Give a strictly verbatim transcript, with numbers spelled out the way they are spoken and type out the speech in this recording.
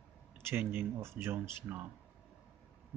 Changing of zones now.